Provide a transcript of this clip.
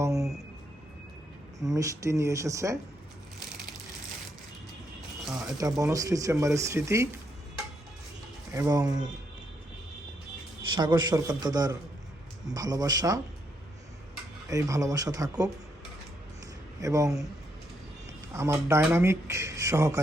মিষ্টি নিয়ে এসেছে। এটা বনশ্রী চেম্বারের স্মৃতি এবং সাগর সরকার দাদার ভালোবাসা। এই ভালোবাসা থাকুক এবং আমার ডাইনামিক সহকারী।